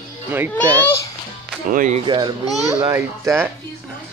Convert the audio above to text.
Like that. Well, you gotta be like that.